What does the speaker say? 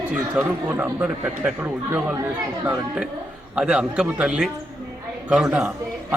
చదువుకొని అందరూ ఎక్కడెక్కడ ఉద్యోగాలు చేసుకుంటున్నారంటే అది అంకమ్మ తల్లి కరుణ.